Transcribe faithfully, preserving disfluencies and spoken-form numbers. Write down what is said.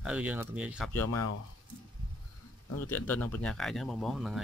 ហើយយើងនឹងធានាកាប់យកមកហ្នឹងគឺទាក់ទិននឹងបញ្ញាក្អែកហ្នឹងបងបងហ្នឹងហើយ។